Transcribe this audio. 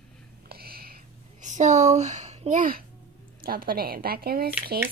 So, yeah. Gotta put it back in this case.